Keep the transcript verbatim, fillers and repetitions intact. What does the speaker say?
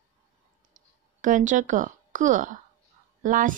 跟这个个拉。